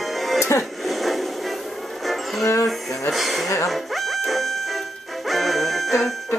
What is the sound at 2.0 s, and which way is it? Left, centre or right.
Music, centre.